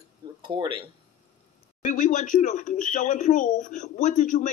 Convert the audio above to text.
Recording. We want you to show and prove. What did you make?